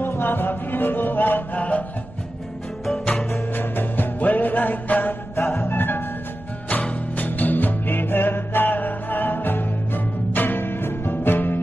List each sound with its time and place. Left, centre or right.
0.0 s music: left
2.9 s music: centre
3.5 s music: left
6.7 s music: left